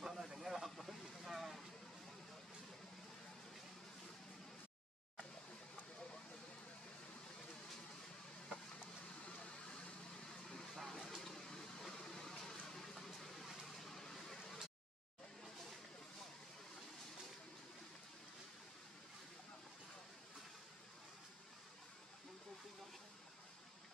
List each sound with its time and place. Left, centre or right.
0.0 s vehicle: centre
0.7 s vehicle: centre
9.2 s a sound: left
10.2 s vehicle: centre
10.8 s a sound: centre
13.7 s vehicle: centre